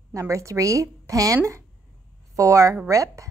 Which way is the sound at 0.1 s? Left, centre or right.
Right.